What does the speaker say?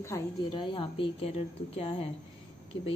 दिखाई दे रहा है यहाँ पे एक एरर तो क्या है कि भाई।